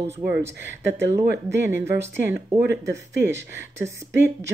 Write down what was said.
Words that the Lord then in verse 10 ordered the fish to spit.